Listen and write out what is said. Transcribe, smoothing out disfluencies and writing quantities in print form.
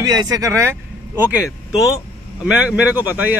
भी ऐसे कर रहे हैं। ओके, तो मैं मेरे को बताइए।